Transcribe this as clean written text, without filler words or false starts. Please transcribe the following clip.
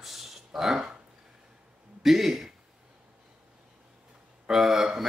Tá? Como